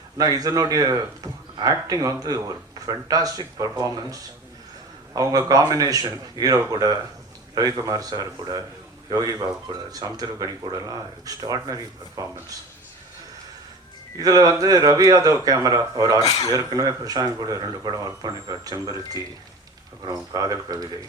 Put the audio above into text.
நான் இதனுடைய ஆக்டிங் வந்து ஒரு ஃபென்டாஸ்டிக் பர்ஃபார்மன்ஸ். அவங்க காம்பினேஷன் ஹீரோ கூட, ரவிக்குமார் சார் கூட, யோகி பாபு கூட, சமுத்திரகனி கூடலாம் எக்ஸ்ட்ராடினரி பர்ஃபார்மன்ஸ். இதில் வந்து ரவி யாதவ் கேமரா, அவர் ஏற்கனவே பிரசாந்த் கூட ரெண்டு படம் ஒர்க் பண்ணியிருக்கார், செம்பருத்தி, அப்புறம் காதல் கவிதை.